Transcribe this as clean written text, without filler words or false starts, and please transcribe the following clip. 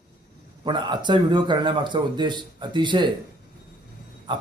पण आजचा व्हिडिओ करण्यामागचा उद्देश अतिशय.